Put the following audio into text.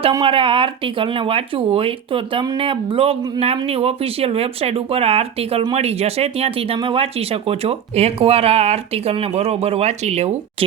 તમારે આ આર્ટિકલને વાંચવું હોય તો તમને બ્લોગ નામની ઓફિશિયલ વેબસાઇટ ઉપર આ આર્ટિકલ મળી જશે, ત્યાંથી તમે વાંચી શકો છો. એકવાર આ આર્ટિકલને બરોબર વાંચી લેવું.